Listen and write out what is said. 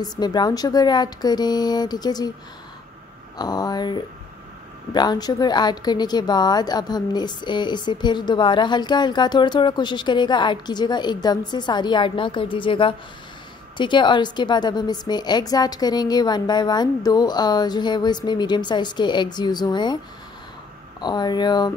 इसमें brown sugar add कर रहे हैं, ठीक है जी। और brown sugar add करने के बाद अब हमने इसे फिर दोबारा हल्का हल्का थोड़ा थोड़ा कोशिश करिएगा ऐड कीजिएगा, एकदम से सारी ऐड ना कर दीजिएगा, ठीक है। और उसके बाद अब हम इसमें एग्स ऐड करेंगे one by one. दो जो है वो इसमें मीडियम साइज़ के एग्स यूज़ हुए हैं। और